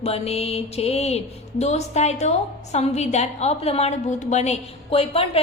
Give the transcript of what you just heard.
બને છે. દોષ થાય તો સંવિધાન અપ્રમાણભૂત બને. કોઈ પણ.